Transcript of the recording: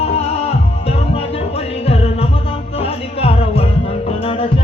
ಧರ್ಮರಾಜ ಕೊಲ್ಲಿದರ ನಮದಂತ ಅಧಿಕಾರ ಒಳತಂತ.